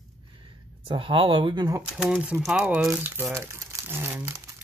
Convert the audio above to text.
It's a holo. We've been pulling some holos, but man.